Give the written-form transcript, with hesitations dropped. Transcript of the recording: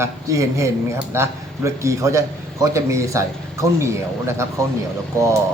ที่เห็นครับนะตุรกีเขาจะมีใส่ข้าวเหนียวนะครับข้าวเหนียวแล้วก็